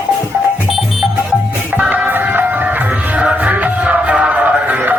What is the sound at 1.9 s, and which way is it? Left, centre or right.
Music, right.